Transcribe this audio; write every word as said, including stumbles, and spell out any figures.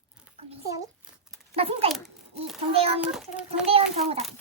재현이? 나 진짜 이, 이 정재현, 정재현 정우자.